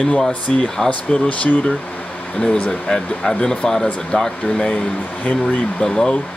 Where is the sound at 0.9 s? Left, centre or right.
Left.